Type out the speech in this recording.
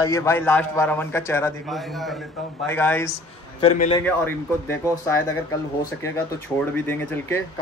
ये भाई लास्ट बार अमन का चेहरा देख लो, जूम कर लेता हूँ। बाय गाइस, फिर मिलेंगे। और इनको देखो शायद अगर कल हो सकेगा तो छोड़ भी देंगे चल के।